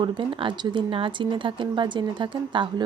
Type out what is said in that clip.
করবেন, আর যদি না চিনে থাকেন বা জেনে থাকেন তাহলে।